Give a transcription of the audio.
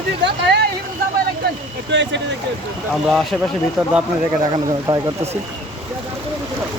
আমরা আশেপাশে ভিতরটা আপনাদেরকে দেখানোর জন্য ট্রাই করতেছি।